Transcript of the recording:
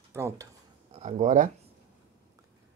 Pronto. Agora.